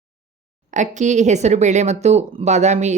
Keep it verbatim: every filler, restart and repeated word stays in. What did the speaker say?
ಅಕ್ಕಿ, ಹೆಸರುಬೇಳೆ ಮತ್ತು ಬಾದಾಮಿ.